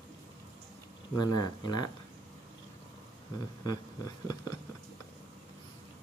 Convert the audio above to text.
Gimana? Enak?